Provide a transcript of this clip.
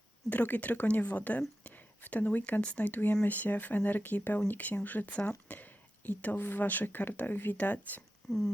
Drogi Trygonie Wody, w ten weekend znajdujemy się w energii pełni księżyca i to w Waszych kartach widać.